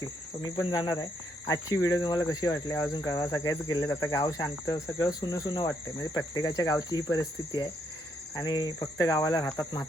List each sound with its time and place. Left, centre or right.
0.4 s speech: centre